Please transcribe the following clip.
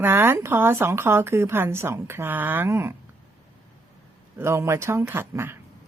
นั้นพอสองคอคือพันสองครั้ง ลงมาช่องถัดมา